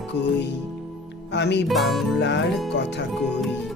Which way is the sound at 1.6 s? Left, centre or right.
Centre.